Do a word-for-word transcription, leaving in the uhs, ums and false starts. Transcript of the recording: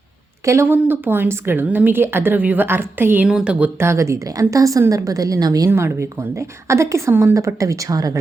ಕೆಲವೊಂದು ಪಾಯಿಂಟ್ಸ್ಗಳು ನಮಗೆ ಅದರ ವಿವ ಅರ್ಥ ಏನು ಅಂತ ಗೊತ್ತಾಗದಿದ್ದರೆ ಅಂತಹ ಸಂದರ್ಭದಲ್ಲಿ ನಾವೇನು ಮಾಡಬೇಕು ಅಂದರೆ ಅದಕ್ಕೆ ಸಂಬಂಧಪಟ್ಟ ವಿಚಾರಗಳನ್ನು.